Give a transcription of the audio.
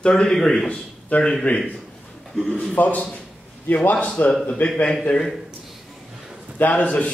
30 degrees. 30 degrees. Folks, do you watch the Big Bang Theory? That is a